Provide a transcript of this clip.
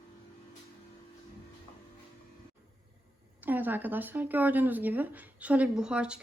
Evet arkadaşlar, gördüğünüz gibi şöyle bir buhar çıkıyor.